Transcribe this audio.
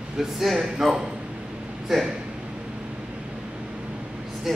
Good sit. No. Sit. Stay.